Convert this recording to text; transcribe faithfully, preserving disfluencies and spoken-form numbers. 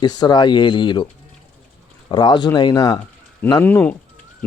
ఇశ్రాయేలీయులు రాజునైన నన్ను.